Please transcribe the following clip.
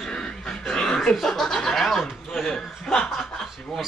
Damn, she's fucking growling. She wants.